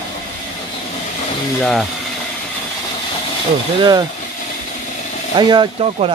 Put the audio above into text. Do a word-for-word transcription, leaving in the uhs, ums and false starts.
Dạ. Ừ, thế là anh uh, cho quần.